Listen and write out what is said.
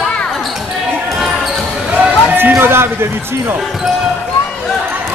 Vicino Davide, vicino.